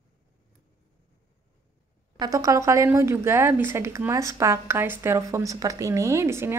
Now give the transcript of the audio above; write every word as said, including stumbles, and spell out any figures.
Atau kalau kalian mau juga bisa dikemas pakai styrofoam seperti ini. Di sini